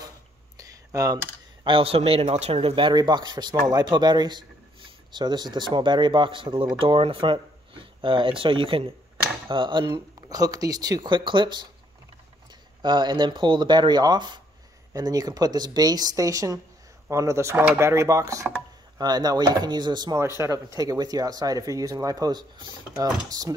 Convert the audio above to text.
I also made an alternative battery box for small LiPo batteries. So this is the small battery box with a little door on the front. And so you can unhook these two quick clips and then pull the battery off. And then you can put this base station onto the smaller battery box. And that way you can use a smaller setup and take it with you outside if you're using LiPos.